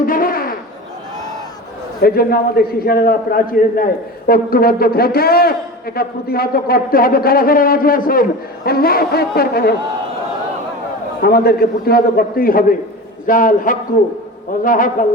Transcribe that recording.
দেব না। এই জন্য আমাদের শিশারা প্রাচীরের ন্যায় ঐক্যবদ্ধ থেকে এটা প্রতিহত করতে হবে। কারা কারা রাজি আছেন? আল্লাহু আকবার বলেন। আমাদেরকে প্রতিহত করতেই হবে। জাল হাক্কু ওয়াজাহাক।